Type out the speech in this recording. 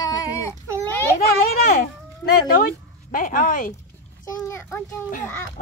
លីដែរលីដែរណែទូចបេះអើយ។